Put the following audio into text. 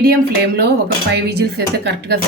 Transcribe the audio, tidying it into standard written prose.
Medium ఫ్లేమ్లో ఒక 5 whistles అయితే కరెక్ట్గా.